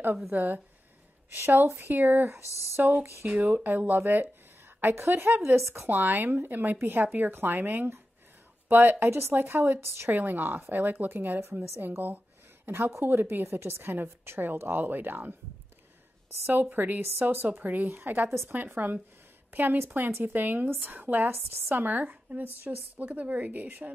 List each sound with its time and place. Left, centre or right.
0.3 s a woman's voice: right
4.9 s a woman's voice: right
5.9 s a woman's voice: right
9.8 s a woman's voice: right
10.1 s a woman's voice: right
12.6 s a woman's voice: right
16.7 s a woman's voice: right